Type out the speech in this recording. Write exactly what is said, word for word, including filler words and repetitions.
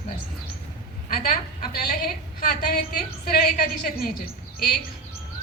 बस. आता आपल्याला हे हात आहेत ते सरळ एका दिशेत न्यायचे. एक.